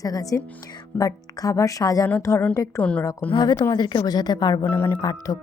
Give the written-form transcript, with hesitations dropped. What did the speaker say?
কাছাকাছি, বাট খাবার সাজানোর ধরনটা একটু অন্যরকম ভাবে তোমাদেরকে বোঝাতে পারবো না, মানে পার্থক্য।